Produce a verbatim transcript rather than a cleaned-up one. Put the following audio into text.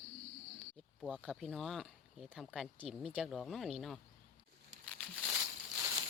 เห็ดปวกค่ะพี่น้องเดี๋ยวทำการจิ้มมีจักดอกเนาะนี่เนาะ